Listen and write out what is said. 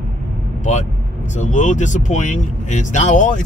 But it's a little disappointing, and it's not all.